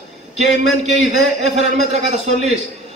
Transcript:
Και οι μεν και οι δε έφεραν μέτρα καταστολής.